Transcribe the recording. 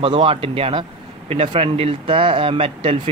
വാട്ടിന്റെയാണ്. പിന്നെ ഫ്രണ്ടിലത്തെ മെറ്റൽ.